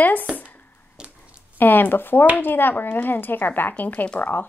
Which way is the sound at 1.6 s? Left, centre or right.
Left.